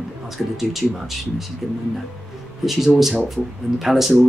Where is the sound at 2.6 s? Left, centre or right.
Centre.